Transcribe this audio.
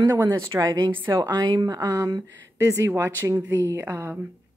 I'm the one that's driving, so I'm busy watching the